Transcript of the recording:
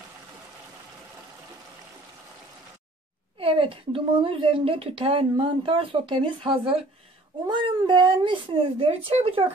Evet, dumanı üzerinde tüten mantar sotemiz hazır. Umarım beğenmişsinizdir. Çabucak.